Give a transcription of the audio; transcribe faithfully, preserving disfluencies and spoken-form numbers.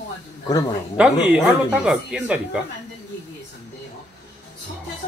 그러면은 뭐 닭이 오래- 알로 타가 깬다니까. 만들기 위해서인데요.